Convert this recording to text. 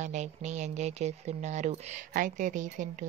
లైఫ్ని ఎంజాయ్ చేస్తున్నారు. అయితే రీసెంట్.